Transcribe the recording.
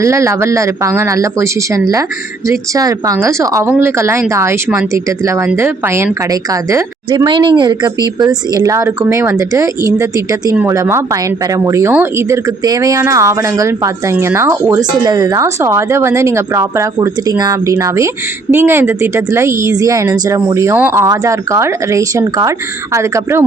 நல்ல லெவலில் இருப்பாங்க, நல்ல பொசிஷனில் ரிச்சாக இருப்பாங்க. ஸோ அவங்களுக்கெல்லாம் இந்த ஆயுஷ்மான் திட்டத்தில் வந்து பயன் கிடைக்காது. ரிமைனிங் இருக்க பீப்புள்ஸ் எல்லாருக்குமே வந்துட்டு இந்த திட்டத்தின் மூலமாக பயன்பெற முடியும். இதற்கு தேவையான ஆவணங்கள்னு பார்த்தீங்கன்னா ஒரு சிலது தான். ஸோ அதை வந்து நீங்கள் ப்ராப்பராக கொடுத்துட்டீங்க அப்படின்னாவே நீங்கள் இந்த திட்டத்தில் ஈஸியாக இணைஞ்சிட முடியும். ஆதார் card, ration card, அதுக்கப்புறம்.